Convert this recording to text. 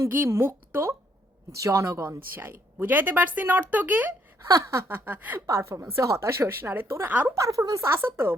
মুক্ত জনগণ চাই। বুঝাইতে পারছি না অর্থ কি? পারফরমেন্সে হতাশ হোস না রে, তোর আরো পারফরমেন্স আছে তো।